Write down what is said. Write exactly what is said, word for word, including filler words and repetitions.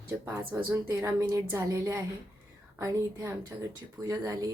जे पाच वाजून तेरा मिनिट झालेले आहे आणि इथे आमच्या घरची पूजा झाली.